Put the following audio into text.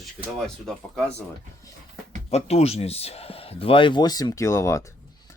Давай сюда показывай. Потужність 2,8 кВт.